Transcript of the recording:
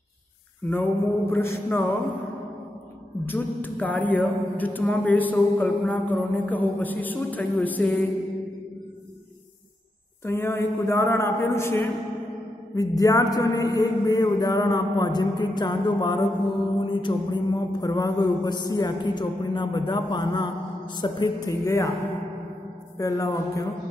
નવમો પ્રશ્ન, જૂથ કાર્ય. જૂથમાં બેસો, કલ્પના કરો ને કહો પછી શું થયું હશે? તો અહીંયા એક ઉદાહરણ આપેલું છે. વિદ્યાર્થીઓને એક બે ઉદાહરણ આપવા, જેમ કે ચાંદો બાળકોની ચોપડીમાં ફરવા ગયો, પછી આખી ચોપડીના બધા પાના સફેદ થઈ ગયા. પહેલા વાક્યનો.